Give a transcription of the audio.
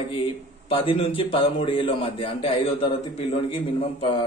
10 నుంచి 13 ఏళ్ళ మధ్య, అంటే 5వ తరగతి పిల్లోనికి మినిమం.